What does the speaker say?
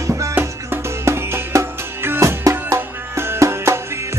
Tonight's gonna be a good, good night.